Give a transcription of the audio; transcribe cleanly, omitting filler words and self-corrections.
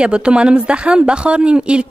Kabi tumanimizda ham bahorning ilk.